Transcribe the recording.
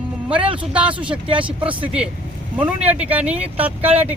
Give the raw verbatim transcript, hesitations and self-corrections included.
मरेल सुद्धा असू शकते अशी परिस्थिती आहे. म्हणून या ठिकाणी तात्काळ या ठिकाणी.